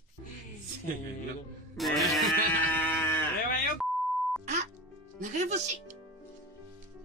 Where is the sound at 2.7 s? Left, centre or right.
Centre.